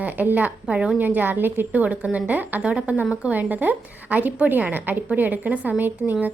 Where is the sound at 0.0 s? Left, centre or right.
Right.